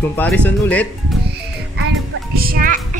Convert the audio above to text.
Comparison ulit. Ano po siya?